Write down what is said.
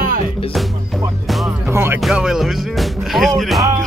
Is it? My fucking arm. Oh my god, wait, let me see. He's getting